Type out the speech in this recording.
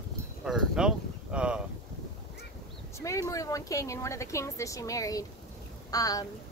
Or no? She married more than one king, and one of the kings that she married,